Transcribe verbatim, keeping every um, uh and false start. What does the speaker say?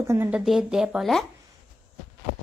കൊടുക്കുന്നുണ്ട് ദേ ഇതേപോലെ.